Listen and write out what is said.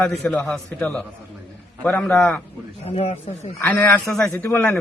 দিছিল হসপিটাল। পরে আমরা আইনের আশ্রয় চাইছি 999।